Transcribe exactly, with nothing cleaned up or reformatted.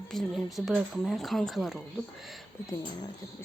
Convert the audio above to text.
Birbirimizi bırakamayan kankalar olduk. Bakın yani.